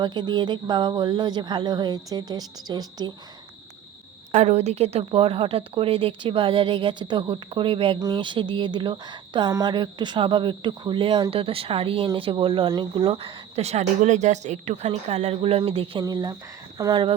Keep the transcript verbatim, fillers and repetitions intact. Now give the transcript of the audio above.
বাবাকে দিয়ে দেখ, বাবা বললো যে ভালো হয়েছে, টেস্টি টেস্টি। আর ওদিকে তো বর হঠাৎ করে দেখছি বাজারে গেছে, তো হুট করে ব্যাগ নিয়ে এসে দিয়ে দিল। তো আমারও একটু স্বভাব একটু খুলে অন্তত শাড়ি এনেছে বললো অনেকগুলো। তো শাড়িগুলো জাস্ট একটুখানি কালারগুলো আমি দেখে নিলাম। আমার আবার।